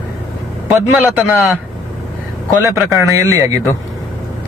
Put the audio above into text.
ಪದ್ಮಲತನ ಕೊಲೆ ಪ್ರಕರಣ ಎಲ್ಲಿ ಆಗಿದ್ದು?